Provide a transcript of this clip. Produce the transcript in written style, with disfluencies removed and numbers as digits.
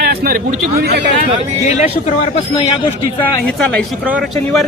असणार आहे? पुढची भूमिका काय असणार आहे? गेल्या शुक्रवारपासून या गोष्टीचा हे चाललाय. शुक्रवार शनिवार.